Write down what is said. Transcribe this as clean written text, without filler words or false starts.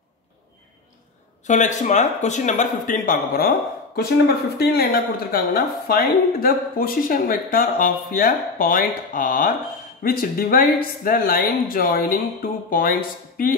So நெக்ஸ்ட்மா question number 15 பார்க்க போகிறோம். Question number 15ல என்ன கொடுத்துருக்காங்கன்னா, find the position vector of a point R which divides the line joining two points P.